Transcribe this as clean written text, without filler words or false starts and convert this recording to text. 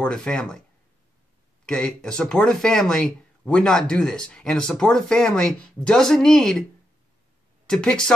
Family. Okay, a supportive family would not do this. And a supportive family doesn't need to pick